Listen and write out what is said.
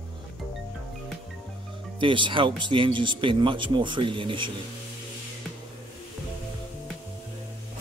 This helps the engine spin much more freely initially.